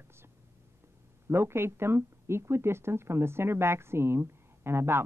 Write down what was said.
Locate them equidistant from the center back seam and about